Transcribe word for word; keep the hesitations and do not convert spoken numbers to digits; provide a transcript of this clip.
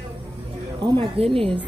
Oh my goodness.